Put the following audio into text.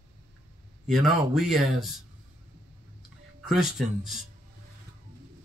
You know, we as Christians,